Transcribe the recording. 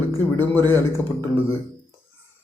விடுமுறை அளிக்கப்பட்டுள்ளது.